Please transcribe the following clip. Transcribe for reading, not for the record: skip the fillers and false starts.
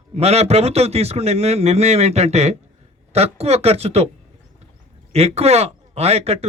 మన ప్రభుత్వం తీసుకున్న నిర్ణయం ఏంటంటే తక్కువ ఖర్చుతో ఎక్కువ ఆయకట్టు.